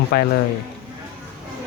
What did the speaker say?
ไปเลย